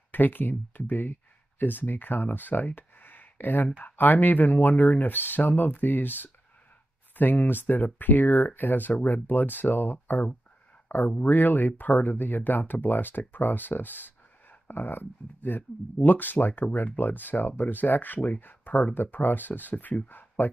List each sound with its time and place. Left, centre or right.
0.1 s speech: left